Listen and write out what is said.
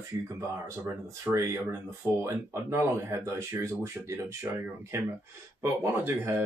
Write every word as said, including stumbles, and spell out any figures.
A few Kinvaras. I've run in the three, I've run in the four, and I no longer have those shoes. I wish I did. I'd show you on camera. But one I do have.